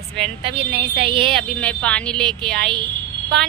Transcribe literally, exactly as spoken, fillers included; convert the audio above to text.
Husband तबीयत नहीं सही है, अभी मैं पानी लेके आई। पानी।